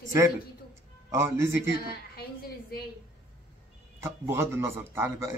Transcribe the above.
ثابت. Lazy keto. آه، lazy keto. يبقى هينزل إزاي؟ طب بغض النظر، تعالى بقى.